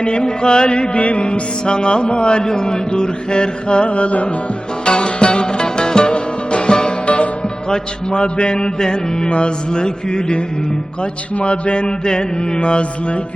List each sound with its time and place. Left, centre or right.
0.0 s music: left
4.9 s music: left
7.0 s music: left
7.7 s mantra: left
9.3 s music: left
11.3 s music: left